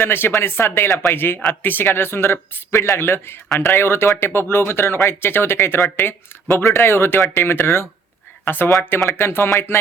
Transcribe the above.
नशिबाने साथ द्यायला पाहिजे. अतिशय गाडीला सुंदर स्पीड लागलं आणि ड्रायव्हर होते वाटते बबलू मित्रांनो, काय त्याच्या होते काहीतरी वाटते, बबलू ड्रायव्हर होते वाटते मित्रांनो, असं वाटते मला, कन्फर्म माहीत नाही.